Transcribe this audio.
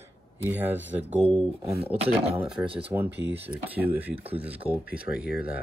He has the gold on. Let's look at the helmet first. It's one piece or two if you include this gold piece right here that